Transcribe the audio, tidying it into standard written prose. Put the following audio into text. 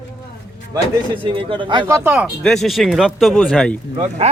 ভাই দেশি সিং এই কটা। আর কত? দেশি সিং রক্ত বোঝাই।